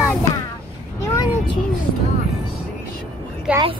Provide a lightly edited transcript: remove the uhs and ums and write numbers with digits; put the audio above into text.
Now. You want to change Guys,